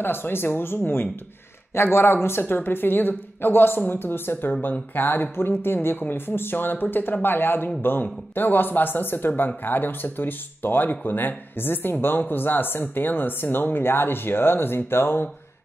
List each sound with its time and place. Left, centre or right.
0.0 s speech: left